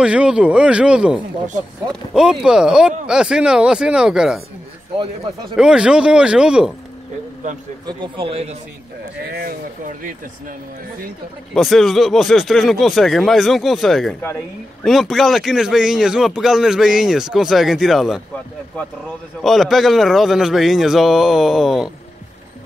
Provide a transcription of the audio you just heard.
Ajudo, eu ajudo. Opa, opa, assim não, cara. Eu ajudo, eu ajudo. Foi o que eu falei da cinta. É, uma cordita, senão não é. Vocês três não conseguem, mais um conseguem. Um a pegá-la aqui nas bainhas, um a pegá-la nas bainhas, conseguem tirá-la. Quatro rodas. Olha, pega-la na roda, nas bainhas, ó.